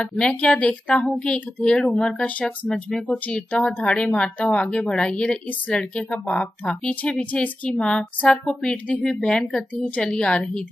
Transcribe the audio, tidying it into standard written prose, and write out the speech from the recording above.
मैं क्या देखता हूँ कि एक अधेड़ उम्र का शख्स मजमे को चीरता हुआ, धाड़े मारता हुआ आगे बढ़ा। ये इस लड़के का बाप था। पीछे पीछे इसकी माँ सर को पीटती हुई, बैन करती हुई चली आ रही थी।